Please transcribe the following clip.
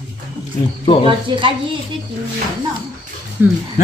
Ừ, cho chị cái gì thì chị nó. Ừ.